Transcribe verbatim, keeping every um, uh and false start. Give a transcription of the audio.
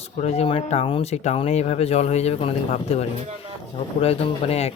করে যে মানে টাউন, সেই টাউনে এভাবে জল হয়ে যাবে কোনোদিন ভাবতে পারিনি। দেখো পুরো একদম মানে এক।